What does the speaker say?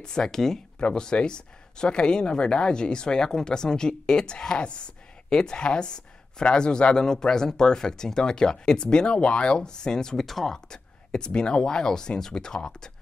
It's aqui para vocês. Só que aí, na verdade, isso aí é a contração de it has. It has, frase usada no present perfect. Então aqui, ó. It's been a while since we talked. It's been a while since we talked.